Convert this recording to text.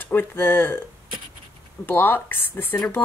with the blocks, the cinder blocks.